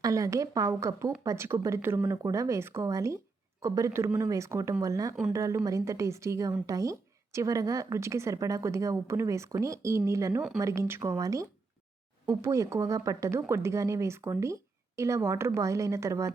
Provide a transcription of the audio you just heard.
అలాగే పావు కప్పు పచ్చి కొబ్బరి తురుమును కూడా వేసుకోవాలి. కొబ్బరి తురుమును వేసుకోవటం వలన ఉండ్రాళ్ళు మరింత టేస్టీగా ఉంటాయి. చివరగా రుచికి సరిపడా కొద్దిగా ఉప్పును వేసుకుని ఈ నీళ్లను మరిగించుకోవాలి. ఉప్పు ఎక్కువగా పట్టదు, కొద్దిగానే వేసుకోండి. ఇలా వాటర్ బాయిల్ అయిన తర్వాత.